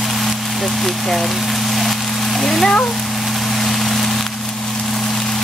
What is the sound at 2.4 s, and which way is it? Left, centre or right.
Speech, centre.